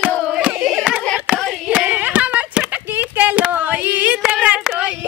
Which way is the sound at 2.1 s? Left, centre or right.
Right.